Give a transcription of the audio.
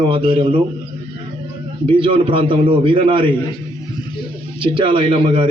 ఆధ్వర్యంలో బీజోన్ ప్రాంతంలో వీరనారి చిట్యాల ఐలమ్మ గారి.